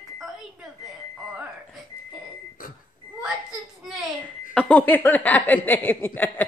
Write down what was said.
Kind of it are. What's its name? Oh, we don't have a name yet.